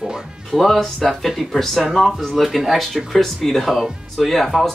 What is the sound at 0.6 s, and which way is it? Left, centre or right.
Speech, centre.